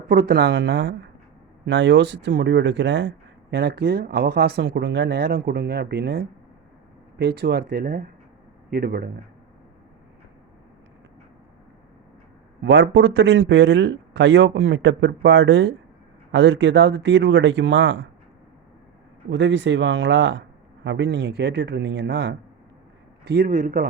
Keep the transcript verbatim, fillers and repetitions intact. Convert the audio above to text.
வற்புறுத்துனாங்கன்னா நான் யோசித்து முடிவெடுக்கிறேன், எனக்கு அவகாசம் கொடுங்க, நேரம் கொடுங்க அப்படின்னு பேச்சுவார்த்தையில் ஈடுபடுங்க. வற்புறுத்தலின் பேரில் கையொப்பமிட்ட பிற்பாடு அதற்கு ஏதாவது தீர்வு கிடைக்குமா, உதவி செய்வாங்களா அப்படின்னு நீங்கள் கேட்டுட்டு இருந்தீங்கன்னா தீர்வு இருக்கலாம்.